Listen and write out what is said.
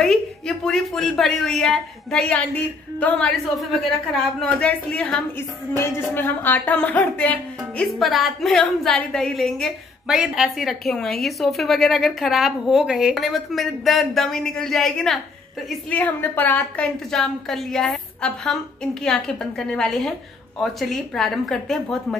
भाई ये पूरी फुल भरी हुई है दही हांडी, तो हमारे सोफे वगैरह खराब ना हो जाए इसलिए हम इसमें जिसमें हम आटा मारते हैं इस परात में हम सारी दही लेंगे। भाई ऐसे ही रखे हुए हैं, ये सोफे वगैरह अगर खराब हो गए तो मेरे दम ही निकल जाएगी ना, तो इसलिए हमने परात का इंतजाम कर लिया है। अब हम इनकी आंखें बंद करने वाले हैं और चलिए प्रारंभ करते हैं। बहुत।